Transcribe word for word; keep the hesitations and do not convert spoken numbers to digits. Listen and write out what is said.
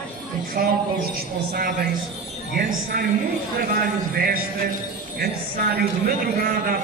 Porque faltam os responsáveis e é necessário muito trabalho de véspera, é necessário de madrugada.